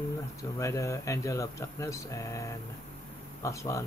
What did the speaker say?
Tomb Raider, Angel of Darkness, and last one.